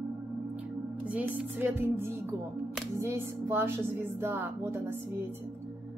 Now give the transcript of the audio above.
Здесь цвет индиго, здесь ваша звезда, вот она светит.